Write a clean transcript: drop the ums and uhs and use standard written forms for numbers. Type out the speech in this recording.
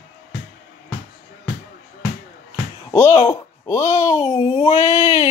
Whoa, whoa, wait.